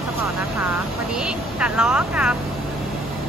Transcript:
สปอร์ตนะคะ วันนี้จัดล้อกับ